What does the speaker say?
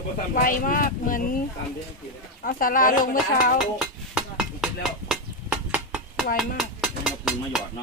ไวมากเหมือน เอาศาลาลงเมื่อเช้า ไวมาก เอาปูนมาหยอดเนาะ